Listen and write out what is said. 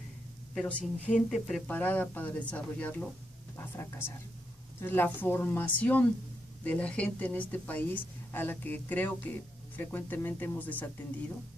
Pero sin gente preparada para desarrollarlo, va a fracasar. Entonces, la formación de la gente en este país, a la que creo que frecuentemente hemos desatendido.